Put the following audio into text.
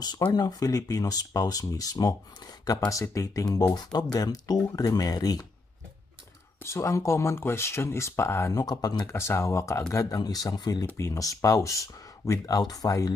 Or ng Filipino spouse mismo, capacitating both of them to remarry. So ang common question is, paano kapag nag-asawa kaagad ang isang Filipino spouse without filing?